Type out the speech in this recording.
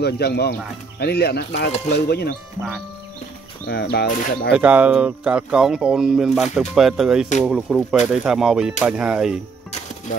ក៏អញ្ចឹងហ្មងហើយនេះលក្ខណៈដើរក៏ផ្លូវវិញណា បាទ ដើរដូចថាដើរ ហើយកាលកោងបងអូនមានបានទៅពេទ្យទៅអីសួរលោកគ្រូពេទ្យអីថាមកពីបញ្ហាអី?